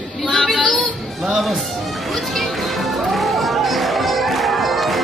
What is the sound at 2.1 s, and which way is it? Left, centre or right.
Music, centre.